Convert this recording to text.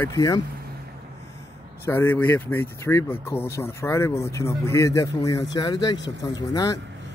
5 p.m. Saturday we're here from 8 to 3, but call us on a Friday. We'll let you know if we're here definitely on Saturday. Sometimes we're not.